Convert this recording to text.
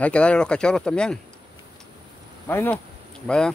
Hay que darle a los cachorros también. Ay, no. Vaya.